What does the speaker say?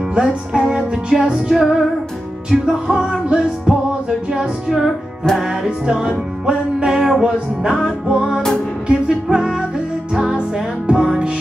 Let's add the gesture to the harmless pause or gesture that is done when there was not one. Gives it gravitas and punch.